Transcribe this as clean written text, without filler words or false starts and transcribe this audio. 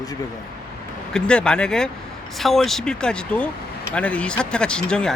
집에 가. 근데 만약에 4월 10일까지도 만약에 이 사태가 진정이 안